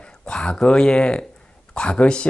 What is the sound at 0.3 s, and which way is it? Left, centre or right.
Speech, centre.